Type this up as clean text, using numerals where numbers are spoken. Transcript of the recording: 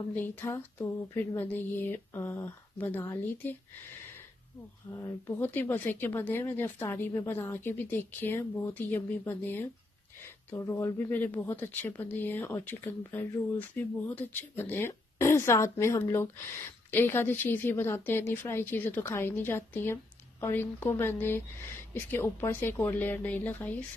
नहीं था तो फिर मैंने ये बना ली थी और बहुत ही मज़े के बने हैं। मैंने अफ्तारी में बना के भी देखे हैं, बहुत ही यम्मी बने हैं। तो रोल भी मेरे बहुत अच्छे बने हैं और chicken bread roles भी बहुत अच्छे बने हैं। साथ में हम लोग एक आधी चीज़ ही बनाते हैं, इतनी फ्राई चीज़ें तो खाई नहीं जाती हैं। और इनको मैंने इसके ऊपर से एक और लेयर नहीं लगाई।